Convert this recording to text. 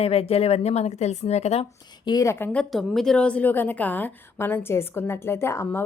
నైవేద్యాలు ఇవన్నీ మనకు తెలిసినవే కదా. ఈ రకంగా 9 రోజులు కనుక మనం చేసుకున్నట్లయితే అమ్మ.